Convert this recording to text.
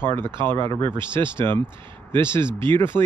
Part of the Colorado River system. This is beautifully